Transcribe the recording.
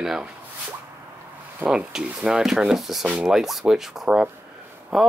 Now. Oh, geez. Now I turn this to some light switch crap. Oh.